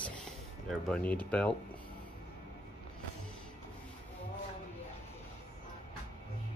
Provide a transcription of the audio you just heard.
Everybody needs a belt.